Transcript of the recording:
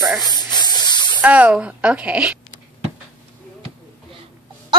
Oh, okay.